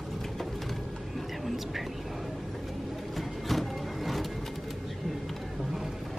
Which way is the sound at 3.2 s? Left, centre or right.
Centre.